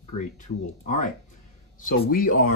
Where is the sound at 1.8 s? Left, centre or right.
Left.